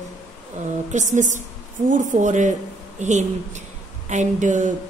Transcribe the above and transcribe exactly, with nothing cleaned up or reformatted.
uh, Christmas food for uh, him, and uh,